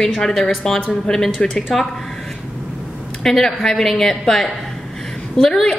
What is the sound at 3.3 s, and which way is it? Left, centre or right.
A woman's voice, centre.